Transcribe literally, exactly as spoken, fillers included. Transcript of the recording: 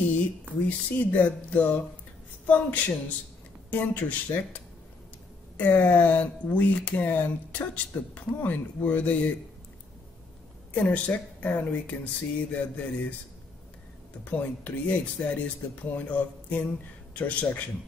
We see that the functions intersect, and we can touch the point where they intersect, and we can see that that is the point three eighths. That is the point of intersection.